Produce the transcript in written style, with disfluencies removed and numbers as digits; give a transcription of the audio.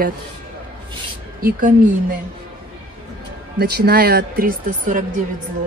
И камины, начиная от 349 злотых.